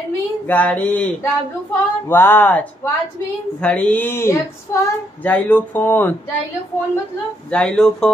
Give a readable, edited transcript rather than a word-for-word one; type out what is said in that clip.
Means गाड़ी। W for watch. Watch means घड़ी। X for xylophone. Xylophone मतलब? Xylophone.